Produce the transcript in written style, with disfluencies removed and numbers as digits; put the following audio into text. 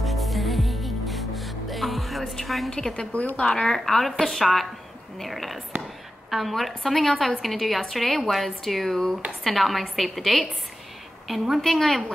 Oh, I was trying to get the blue ladder out of the shot, and there it is. Something else I was gonna do yesterday was to send out my save the dates. And one thing I have